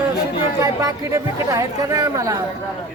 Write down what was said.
काय पाकिट बिकट आहेत का नाही आम्हाला?